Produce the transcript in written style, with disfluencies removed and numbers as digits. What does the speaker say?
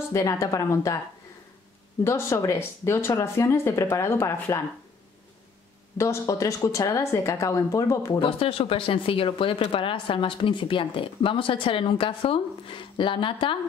De nata para montar, 2 sobres de 8 raciones de preparado para flan, 2 o 3 cucharadas de cacao en polvo puro. Postre súper sencillo, lo puede preparar hasta el más principiante. Vamos a echar en un cazo la nata.